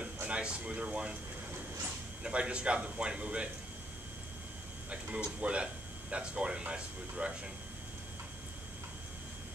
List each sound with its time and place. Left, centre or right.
0.0 s speech: right
2.2 s speech: right
4.8 s speech: right